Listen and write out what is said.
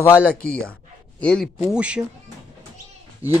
Navalha aqui, ó. Ele puxa e